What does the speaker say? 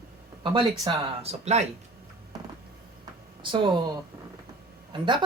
Pabalik sa supply. So, ang dapat